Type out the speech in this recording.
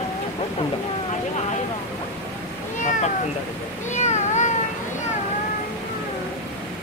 어, 온다. 아이가. 아빠 푼다, 그죠?